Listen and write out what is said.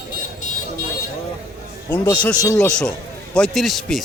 1500 1600, 35 piece.